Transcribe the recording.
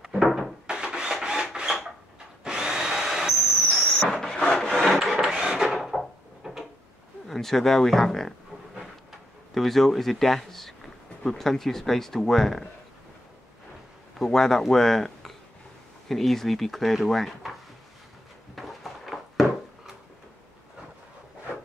And so there we have it. The result is a desk with plenty of space to work, but where that work can easily be cleared away.